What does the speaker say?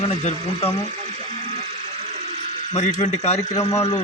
జరుపుకుంటాము. మరి ఇటువంటి కార్యక్రమాలు.